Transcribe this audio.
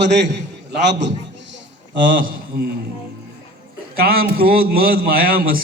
मध्ये लाभ, काम, क्रोध, मद, माया.